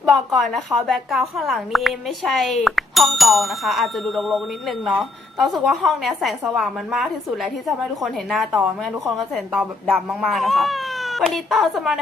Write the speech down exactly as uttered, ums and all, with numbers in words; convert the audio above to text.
บอกก่อนนะคะ background ข้างหลังนี่ไม่ใช่ห้องตองนะคะ อาจจะดูรกๆนิดนึงเนาะตองรู้สึกว่าห้องเนี้ยแสงสว่างมันมากที่สุดแล้วที่จะทำให้ทุกคนเห็นหน้าตองไม่งั้นทุกคนก็จะเห็นตองแบบดำมากๆนะคะ วันนี้ตองจะมาใน